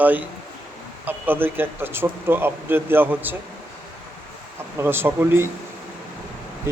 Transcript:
তাই আপনাদেরকে একটা ছোট্ট আপডেট দেওয়া হচ্ছে। আপনারা সকলেই।